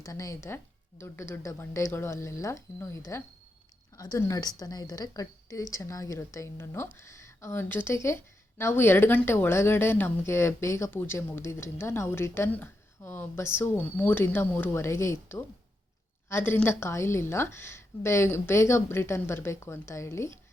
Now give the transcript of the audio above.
ಇದೆ. ದೊಡ್ಡ ದೊಡ್ಡ ಬಂಡೆಗಳು ಅಲ್ಲೆಲ್ಲ ಇನ್ನೂ ಇದೆ. ಅದನ್ನು ನಡೆಸ್ತಾನೆ ಇದ್ದಾರೆ, ಕಟ್ಟಿ ಚೆನ್ನಾಗಿರುತ್ತೆ ಇನ್ನೂ. ಜೊತೆಗೆ ನಾವು 2 ಗಂಟೆ ಒಳಗಡೆ ನಮಗೆ ಬೇಗ ಪೂಜೆ ಮುಗಿದಿದ್ರಿಂದ ನಾವು ರಿಟರ್ನ್ ಬಸ್ಸು 3ರಿಂದ 3:30ಗೆ ಇತ್ತು. ಆದ್ದರಿಂದ ಕಾಯಲಿಲ್ಲ, ಬೇಗ ರಿಟರ್ನ್ ಬರಬೇಕು ಅಂತ ಹೇಳಿ.